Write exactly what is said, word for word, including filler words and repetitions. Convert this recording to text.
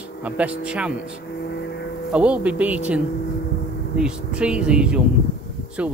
My best chance. I will be beating these trees, these young silver.